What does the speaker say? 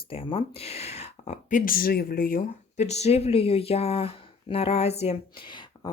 Система. Підживлюю. Підживлюю я наразі.